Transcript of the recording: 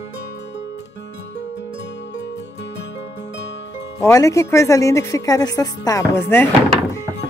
Olha que coisa linda que ficaram essas tábuas, né?